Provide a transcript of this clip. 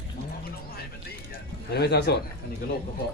ອັນນີ້ໄມ່ສາວໂສດ ອັນນີ້ກໍໂລກກະເພາະ